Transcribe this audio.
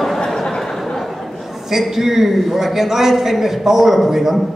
Setu, o lakaet an dra-se etre miz Paol ha Plouenan.